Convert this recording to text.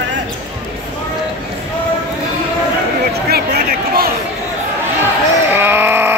What you got, Brandon? Come on.